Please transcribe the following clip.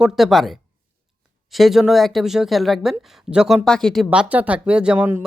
পড়তে পারে। সেই জন্য একটা বিষয় খেয়াল রাখবেন, যখন পাখিটি বাচ্চা থাকবে, যেমন